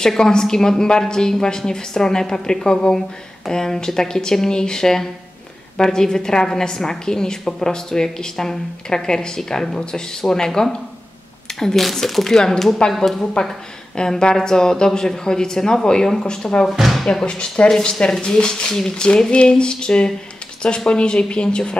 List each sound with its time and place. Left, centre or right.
0.0 s a woman's voice: centre
16.6 s speech: centre
17.0 s a woman's voice: centre